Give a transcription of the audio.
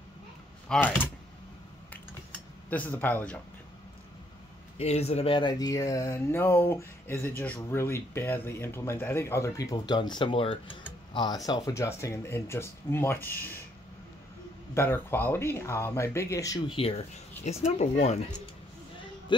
All right. This is a pile of junk. Is it a bad idea? No. Is it just really badly implemented? I think other people have done similar self-adjusting and just much better quality. My big issue here is, number one, this